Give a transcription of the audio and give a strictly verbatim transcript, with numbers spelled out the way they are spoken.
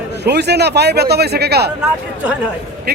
শুইছে না পায়ে ব্যথা পাইছে কাকা? না, কিচ্ছু হয় নাই। কি?